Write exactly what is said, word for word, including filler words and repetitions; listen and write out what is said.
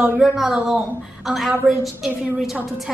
You're not alone. On average, if you reach out to ten